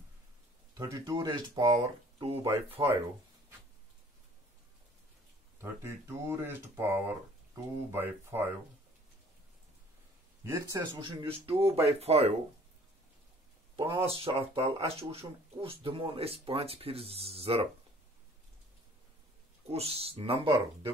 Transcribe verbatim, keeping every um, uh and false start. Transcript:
Thirty two raised power two by five, thirty two raised power two by five. ییٚتہِ چھِ اَسہِ وٕچھُن یُس two by five پانٛژھ چھُ اَتھ تَل، اَسہِ چھُ وٕچھُن کُس دِمون أسۍ پانٛژِ پھِرِ ضرب، کُس نمبر۔